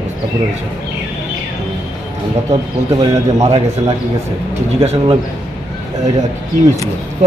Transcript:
অবস্থা পড়ে রয়েছে। আমরা তো বলতে পারি না যে মারা গেছে না কি গেছে। তো জিজ্ঞাসা করলাম, এটা কী হয়েছিল?